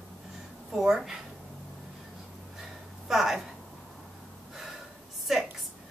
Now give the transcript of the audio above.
4, 5, 6.